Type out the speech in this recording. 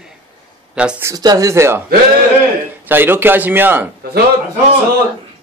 자, 숫자 세주세요. 네. 자, 이렇게 하시면 다섯. 다섯.